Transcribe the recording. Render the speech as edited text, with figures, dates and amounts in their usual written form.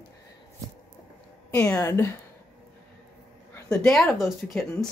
And the dad of those two kittens